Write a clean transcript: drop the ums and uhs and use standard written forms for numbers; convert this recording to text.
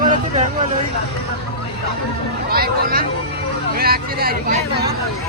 बायको ना.